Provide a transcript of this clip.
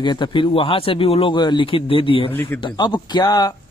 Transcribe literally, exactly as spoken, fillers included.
गए तो फिर वहां से भी वो लोग लिखित दे दिए। तो लिखित दे। अब क्या?